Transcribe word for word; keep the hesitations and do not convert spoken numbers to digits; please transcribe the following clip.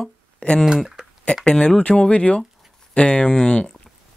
En, en el último vídeo eh,